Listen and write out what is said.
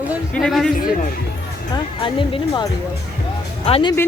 Binebilirsin. Ha? Annem beni mi arıyor? Annem beni.